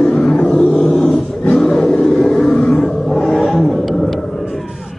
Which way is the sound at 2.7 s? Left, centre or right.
Left.